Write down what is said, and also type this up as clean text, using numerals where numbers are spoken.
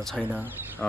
छैन।